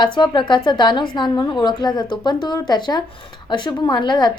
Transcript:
पाचवा प्रकारचा दानव स्नान म्हणून ओळखला जातो, पण तो त्याच्या अशुभ मानला जातो.